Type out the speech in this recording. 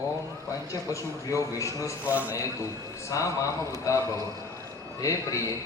ઓમ પંચપશુભ્યો વિષ્ણુસ્ત્વા નયતુ સા મામવૃતા ભવ. હે પ્રિય.